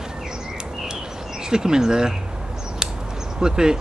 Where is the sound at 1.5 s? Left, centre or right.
Centre.